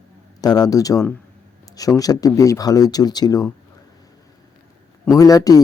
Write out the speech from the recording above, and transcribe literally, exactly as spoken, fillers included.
তারা দুজন। সংসারটি বেশ ভালোই চলছিল। মহিলাটি।